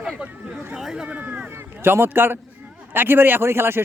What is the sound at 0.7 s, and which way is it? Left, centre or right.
Speech, centre.